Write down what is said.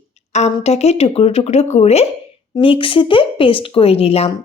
আমটাকে টুকরো টুকরো করে মিক্সিতে পেস্ট করে নিলাম।